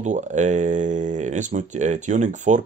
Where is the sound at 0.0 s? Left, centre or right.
Right.